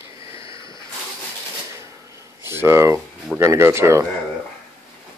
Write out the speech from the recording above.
So we're going to go to a